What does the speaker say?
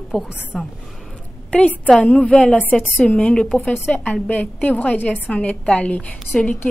Triste nouvelle cette semaine, le professeur Albert Tévoédjrè s'en est allé, celui qui